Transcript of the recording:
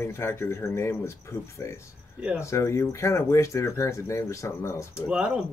Factor that her name was Poopface. Yeah. So you kind of wish that her parents had named her something else. But well, I don't.